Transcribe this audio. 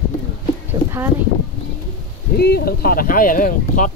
ជប់ថតទេ អីថតទៅហើយអាហ្នឹងថត។